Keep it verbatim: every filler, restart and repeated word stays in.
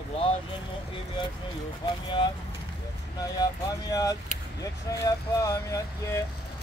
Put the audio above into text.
Блаженну и вечную память, вечная память, вечная память є.